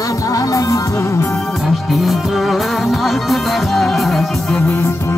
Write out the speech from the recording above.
Maaltu garaa si jabeesse?